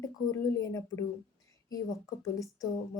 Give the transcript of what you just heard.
కూరలు లేనప్పుడు ఈ ఒక్క పులుసుతో.